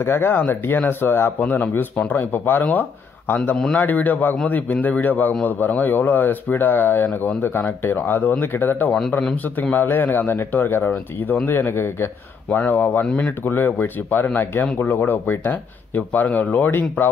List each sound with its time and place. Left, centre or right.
0.0 s speech: left